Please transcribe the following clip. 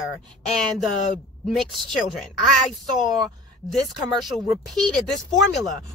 and the mixed children. I saw this commercial repeated, this formula.